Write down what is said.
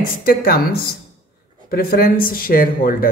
Next comes preference shareholders.